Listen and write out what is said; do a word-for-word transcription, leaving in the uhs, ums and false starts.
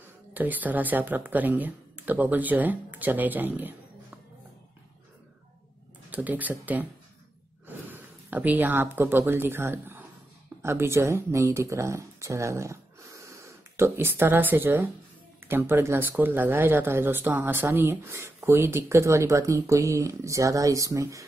तो इस तरह से आप रब करेंगे तो बबल जो है चले जाएंगे। तो देख सकते हैं अभी यहाँ आपको बबल दिखा, अभी जो है नहीं दिख रहा है, चला गया। तो इस तरह से जो है टेम्पर ग्लास को लगाया जाता है दोस्तों। आसानी है, कोई दिक्कत वाली बात नहीं, कोई ज़्यादा इसमें।